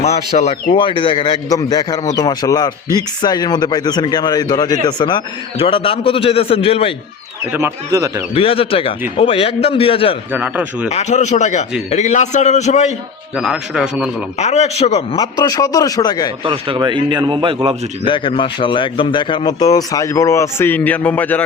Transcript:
মাশাআল্লাহ, কোয়ালিটি দেখেন, একদম দেখার মতো মাশাআল্লাহ। বিগ সাইজের মধ্যে পাইতেছেন, ক্যামেরায় ধরা যাইতেছে না। জোড়া দাম কত চাইতেছেন জুয়েল ভাই? এটা মাত্র 2000 টাকা। 2000 টাকা। জি। ও ভাই, একদম 2000। যান, 1800 করে। 1800 টাকা। জি। এটা কি লাস্ট 1800 ভাই? যান, 250 টাকা সম্মান করলাম। আরো 100 কম, মাত্র 1700 টাকায়। 1700 টাকা ভাই, ইন্ডিয়ান মুম্বাই গোলাপ জুটি। দেখেন মাশাআল্লাহ, একদম দেখার মতো, সাইজ বড় আছে। ইন্ডিয়ান বোম্বাই যারা।